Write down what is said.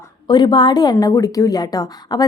ഒരുപാട് എണ്ണ കുടിക്കൂല കേട്ടോ. അപ്പോൾ.